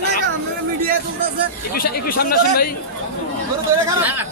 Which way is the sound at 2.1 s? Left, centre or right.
Left.